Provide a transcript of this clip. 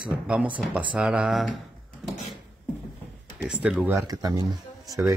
Vamos a pasar a este lugar que también se ve.